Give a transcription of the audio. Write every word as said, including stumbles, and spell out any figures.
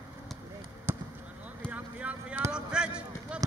ขยับขยับขยับ